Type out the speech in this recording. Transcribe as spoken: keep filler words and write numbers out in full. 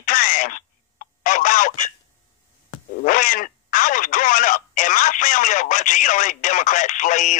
Times about when I was growing up, and my family a bunch of, you know, they Democrat slaves.